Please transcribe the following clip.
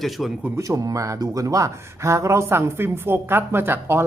จะชวนคุณผู้ชมมาดูกันว่า หากเราสั่งฟิล์มโฟกัสมาจากออน